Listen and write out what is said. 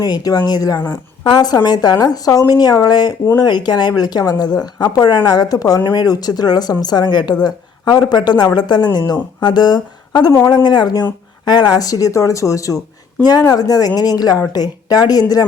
ഏറ്റുവാങ്ങിയതിലാണ്. ആ സമയത്താണ് സൗമിനി അവളെ ഊണ് കഴിക്കാനായി വിളിക്കാൻ വന്നത്. അപ്പോഴാണ് അകത്ത് പൗർണിമയുടെ ഉച്ചത്തിലുള്ള സംസാരം കേട്ടത്. അവർ പെട്ടെന്ന് അവിടെ തന്നെ നിന്നു. അത് മോളെങ്ങനെ അറിഞ്ഞു? അയാൾ ആശ്ചര്യത്തോടെ ചോദിച്ചു. ഞാൻ അറിഞ്ഞത് എങ്ങനെയെങ്കിലും ആവട്ടെ, ഡാഡി എന്തിനാ